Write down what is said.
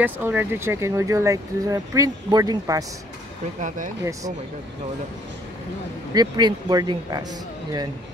Yes, already check-in. Would you like to print boarding pass? Print natin? Yes. Oh my God, nawala. Reprint boarding pass. Yan.